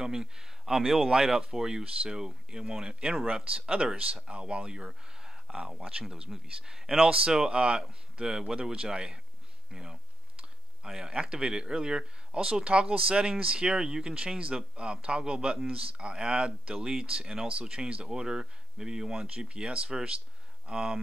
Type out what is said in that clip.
Coming, it will light up for you, so it won't interrupt others while you're watching those movies. And also the weather widget I activated earlier. Also, toggle settings here, you can change the toggle buttons, add, delete, and also change the order. Maybe you want GPS first.